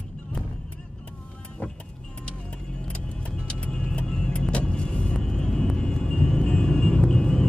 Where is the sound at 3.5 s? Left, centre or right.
Left.